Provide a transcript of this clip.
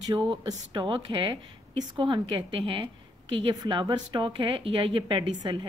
जो स्टॉक है इसको हम कहते हैं कि ये फ्लावर स्टॉक है या ये पेडिसल है।